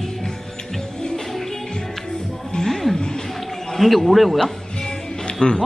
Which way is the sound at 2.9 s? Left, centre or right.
Left.